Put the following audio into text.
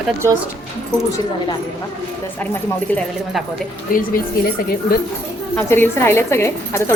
आता जस्ट खूप उशीर झालेला आहे बघा. जस्ट आणि माझी माऊ देखील तयार झाली, तुम्हाला दाखवते. रील्स बिल्स केले सगळे उडत, आमचे रील्स राहिलेत सगळे आता.